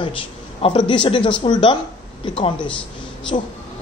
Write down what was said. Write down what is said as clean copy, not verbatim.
Right. After this setting successfully done, click on this. So.